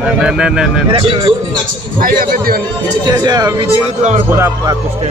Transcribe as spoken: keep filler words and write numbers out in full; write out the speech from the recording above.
ନେ ନେ ନେ ନେ। ଖାଇବା ପାଇଁ ଦିଅନି। ପୁରା।